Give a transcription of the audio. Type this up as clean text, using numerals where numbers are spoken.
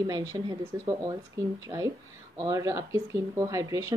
Mention है this is for all skin type और आपकी स्किन को हाइड्रेशन।